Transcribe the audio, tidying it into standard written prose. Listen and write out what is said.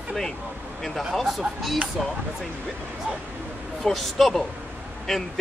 Flame. And the house of Esau, dat zijn die witte mensen, for stubble. And